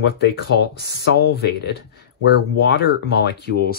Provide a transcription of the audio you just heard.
What they call solvated, where water molecules